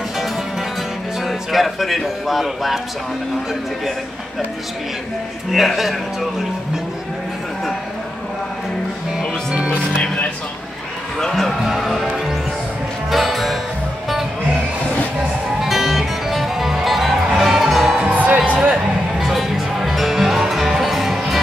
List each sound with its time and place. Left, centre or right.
1.2 s speech: centre
5.5 s speech: centre
11.1 s speech: centre
11.7 s speech: centre
13.1 s music: centre
15.6 s music: centre
18.1 s music: right
18.4 s music: right
19.1 s music: centre